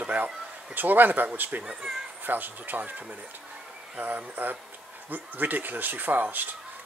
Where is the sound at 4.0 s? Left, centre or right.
Right.